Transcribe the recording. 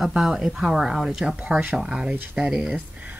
About a power outage, a partial outage, that is.